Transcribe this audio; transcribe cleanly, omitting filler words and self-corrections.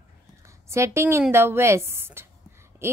Setting in the west.